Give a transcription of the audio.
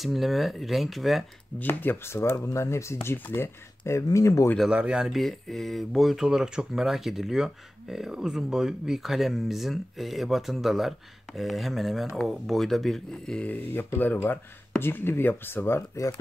Simleme, renk ve cilt yapısı var. Bunların hepsi ciltli. Mini boydalar. Yani bir boyut olarak çok merak ediliyor. Uzun boy bir kalemimizin ebatındalar. Hemen hemen o boyda bir yapıları var. Ciltli bir yapısı var.